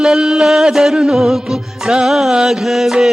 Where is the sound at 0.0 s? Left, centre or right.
Centre.